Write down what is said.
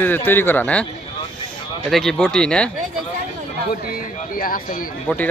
তৈরি করা না? এটা কি বটি না? বটির।